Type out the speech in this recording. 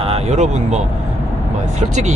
여러분 뭐 솔직히.